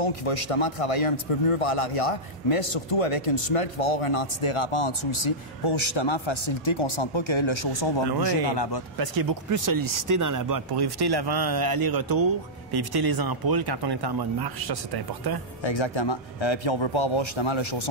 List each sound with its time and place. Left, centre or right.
0.0 s a man's voice: left
9.0 s speech: right
15.6 s a man's voice: left